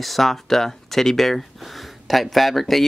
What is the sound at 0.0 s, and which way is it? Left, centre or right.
Speech, centre.